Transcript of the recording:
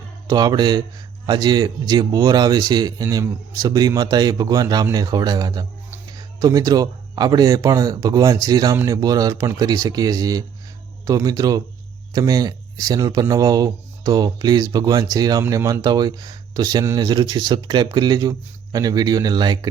તો આપણે આજે જે બોર આવે છે એને શબરી માતાએ ભગવાન રામને ખવડાવ્યા હતા. તો મિત્રો, આપણે પણ ભગવાન શ્રી રામને બોર અર્પણ કરી શકીએ છીએ. તો મિત્રો, તમે ચેનલ પર નવા હો તો પ્લીઝ ભગવાન શ્રી રામને માનતા હોય તો ચેનલને જરૂરથી સબસ્ક્રાઈબ કરી લેજો અને વિડીયોને લાઇક.